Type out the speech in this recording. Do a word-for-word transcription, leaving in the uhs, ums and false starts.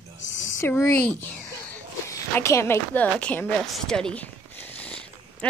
Three. I can't make the camera steady.